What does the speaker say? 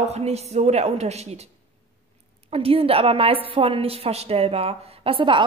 Auch nicht so der Unterschied. Und die sind aber meist vorne nicht verstellbar. Was aber